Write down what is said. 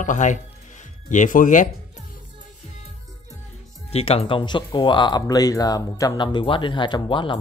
Rất là hay, dễ phối ghép. Chỉ cần công suất của âm ly là 150W đến 200W là.